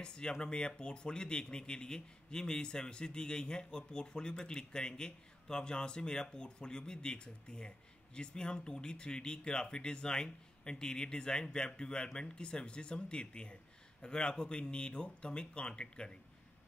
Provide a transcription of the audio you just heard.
ये अपना मेरा पोर्टफोलियो देखने के लिए ये मेरी सर्विसेज दी गई हैं और पोर्टफोलियो पर क्लिक करेंगे तो आप यहाँ से मेरा पोर्टफोलियो भी देख सकती हैं, जिसमें हम 2D, 3D, graphic design, interior design, web development की सर्विसेज हम देते हैं। अगर आपको कोई नीड हो तो हमें कांटेक्ट करें।